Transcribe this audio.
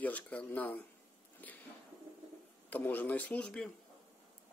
Задержка на таможенной службе.